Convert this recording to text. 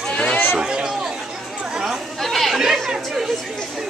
Massive. Okay.